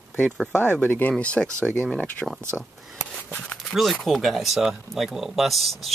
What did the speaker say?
Paid for 5, but he gave me 6, so he gave me an extra one. So really cool guy. So like less